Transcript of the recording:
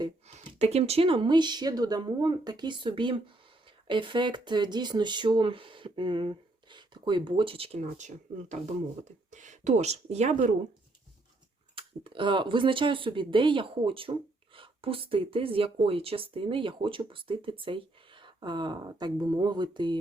Таким чином, ми ще додамо такий собі ефект, дійсно, що такої бочечки, наче, ну, так би мовити. Тож, я беру, визначаю собі, де я хочу пустити, з якої частини я хочу пустити цей, так би мовити,